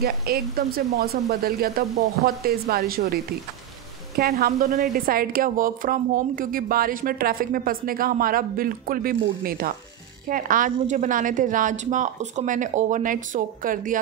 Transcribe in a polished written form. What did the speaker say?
गया, एकदम से मौसम बदल गया था, बहुत तेज़ बारिश हो रही थी। खैर हम दोनों ने डिसाइड किया work from home, क्योंकि बारिश में ट्रैफिक में फंसने का हमारा बिल्कुल भी मूड नहीं था। खैर आज मुझे बनाने थे राजमा, उसको मैंने ओवरनाइट सोक कर दिया।